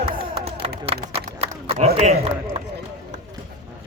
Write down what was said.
Okay.